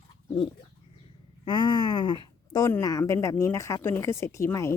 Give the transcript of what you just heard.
นี่ ต้นหนามเป็นแบบนี้นะคะ ตัวนี้คือเศรษฐีใหม่